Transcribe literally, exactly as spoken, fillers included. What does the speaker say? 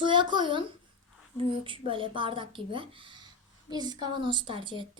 Suya koyun. Büyük böyle bardak gibi. Biz kavanoz tercih ettik.